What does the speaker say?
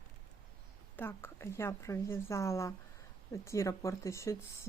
Так, я пров'язала ті рапорти, що ці.